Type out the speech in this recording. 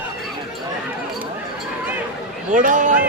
మూడో.